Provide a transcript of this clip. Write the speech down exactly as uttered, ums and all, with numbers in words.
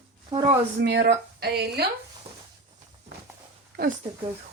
Розмір L. Ось такий.